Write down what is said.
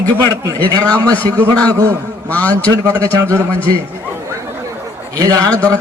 సిగ్గుపడుతుంది. ఇక రామ్మ, సిగ్గుపడాకు. మా అంచుని పట్టుకొచ్చాడు చూడు మంచి. ఆడ.